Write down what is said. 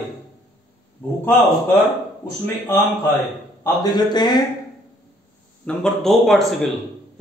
भूखा होकर उसने आम खाए। आप देख लेते हैं नंबर 2 पार्टिसिपल।